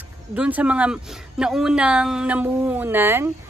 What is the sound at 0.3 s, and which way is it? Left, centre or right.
Speech, centre.